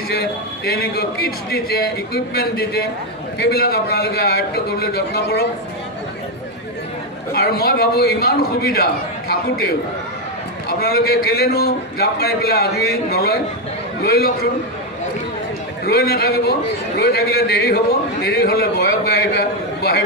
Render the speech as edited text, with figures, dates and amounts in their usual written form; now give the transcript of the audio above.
দিছে, ট্ৰেইনিঙৰ কিটছ দিছে, ইকুইপমেণ্ট দিছে, সেইবিলাক আপোনালোকে আয়ত্ব কৰিবলৈ যত্ন কৰক। আৰু মই ভাবোঁ ইমান সুবিধা থাকোঁতেও আপোনালোকে কেলেনো জাপ মাৰি পেলাই আজৰি নলয়? লৈ লওকচোন, ৰৈ নাথাকিব। ৰৈ থাকিলে দেৰি হ'ব, দেৰি হ'লে বয়স বাঢ়িব।